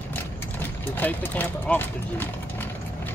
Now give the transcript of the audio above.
To take the camper off the Jeep.